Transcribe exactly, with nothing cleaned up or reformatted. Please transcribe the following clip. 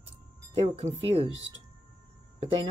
They were confused, but they